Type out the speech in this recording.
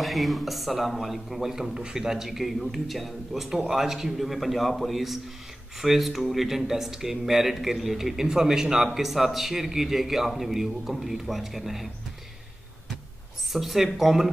अस्सलाम वालेकुम, welcome to Fida GK YouTube channel. दोस्तों, आज की वीडियो में Punjab police phase 2 written test के मेरिट के रिलेटेड इंफॉर्मेशन आपके साथ शेयर की जाएगी। आपने वीडियो को कंप्लीट वॉच करना है। सबसे कॉमन।